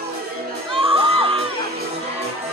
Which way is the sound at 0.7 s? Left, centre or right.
Centre.